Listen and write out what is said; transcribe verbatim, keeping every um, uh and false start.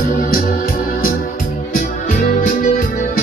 (no speech)